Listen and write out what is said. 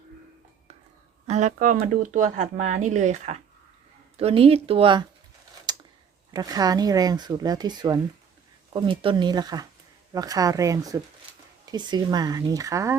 แล้วก็มาดูตัวถัดมานี่เลยค่ะ ตัวนี้ตัว ราคานี่แรงสุดแล้วที่สวน ก็มีต้นนี้แหละค่ะ ราคาแรงสุด ที่ซื้อมานี่ค่ะ